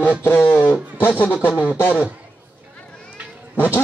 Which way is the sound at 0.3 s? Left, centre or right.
Left.